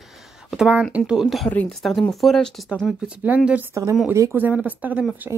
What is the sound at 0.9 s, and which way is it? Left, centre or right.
Speech, centre.